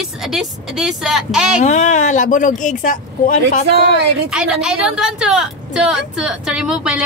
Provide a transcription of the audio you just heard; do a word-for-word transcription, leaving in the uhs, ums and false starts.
This this this uh, egg. Ah, labon og egg sa kuan pato. I, I don't want to to to to remove my.